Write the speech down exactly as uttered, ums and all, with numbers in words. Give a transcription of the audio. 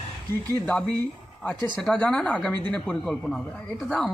কি কি দাবি আছে সেটা জানান, আগামী দিনে পরিকল্পনা হবে। এটা তো।